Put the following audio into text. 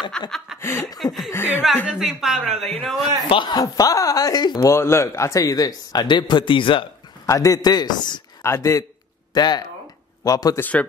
You're right, I was going to say 5, but I was like, you know what? 5, 5. Well, look, I'll tell you this. I did put these up. I did this. I did that. Well, I put the strip.